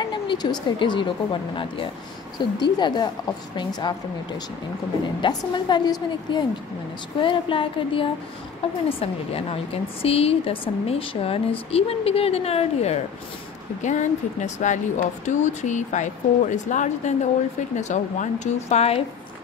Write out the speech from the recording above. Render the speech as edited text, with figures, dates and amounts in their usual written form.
Randomly choose करके 0 को 1 बना दिया है। So these are the offsprings after mutation. इनको मैंने डेसिमल वैल्यूज़ में लिख दिया, इनको मैंने स्क्वायर अप्लाई कर दिया और मैंने सम ले लिया। Now you can see the summation is even bigger than earlier. Again, fitness value of 2, 3, 5, 4 is larger than the old fitness of 1, 2, 5.